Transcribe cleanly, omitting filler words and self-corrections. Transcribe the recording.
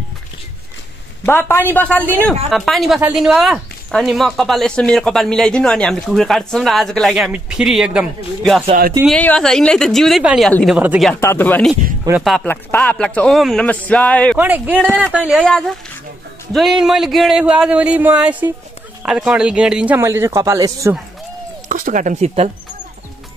बा पानी बसालिदिनु, पानी बसालिदिनु बाबा। अनि म कपाल यसो मेरो कपाल मिलाइदिनु, अनि हामीले कुखुरा काट्छौँ र आजको लागि हामी फेरि एकदम तिमी यही बस। यिनलाई त जिउँदै पानी हालिदिनु पर्छ क्या, तातो पानी हुन पाप लाग्छ, पाप लाग्छ। ओम नमः शिवाय। कणे गेड्दैन तैँले है आज? जोइन मैले गेडेको आज भोलि म आएपछि आज कणेले गेडिदिन्छ। मैले चाहिँ कपाल यसो कस्तो काटौँ शीतल।